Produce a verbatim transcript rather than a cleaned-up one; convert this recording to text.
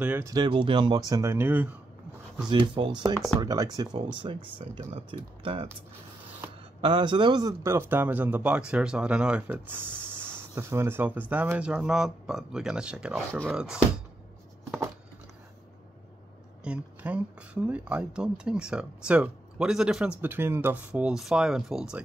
There, today we'll be unboxing the new Z Fold six or Galaxy Fold six. I'm gonna do that. Uh, so there was a bit of damage on the box here, so I don't know if it's the phone itself is damaged or not, but we're gonna check it afterwards. And thankfully, I don't think so. So what is the difference between the Fold five and Fold six?